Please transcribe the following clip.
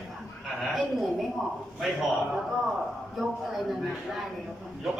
อ่าฮะ ไม่เหนื่อยไม่หอบ ไม่หอบ แล้วก็ยกอะไรหนักๆได้แล้วค่ะ ยก